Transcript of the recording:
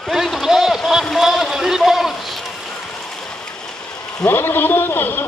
Peter van Duis, Martin Maas en Riet Bouwens. Welke van Dunters?